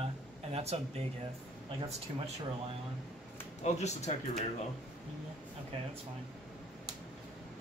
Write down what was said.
And that's a big if. Like, that's too much to rely on. I'll just attack your rear, though. Yeah. Okay, that's fine.